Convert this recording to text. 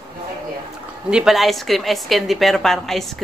Hindi pala ice cream, ice candy, pero parang ice cream.